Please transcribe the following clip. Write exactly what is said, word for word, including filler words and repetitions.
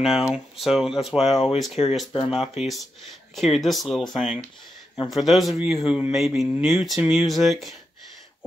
Know. So that's why I always carry a spare mouthpiece. I carry this little thing. And for those of you who may be new to music,